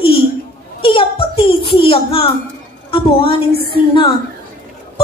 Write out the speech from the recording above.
伊也不知情啊，啊无按呢是啦。